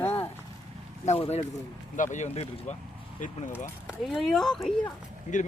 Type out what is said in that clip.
இந்த ஒரு பையில எடுத்து. இந்த பையன் வந்துகிட்டு இருக்குப்பா, வெயிட் பண்ணுங்கப்பா. ஐயோ கையா. இங்க.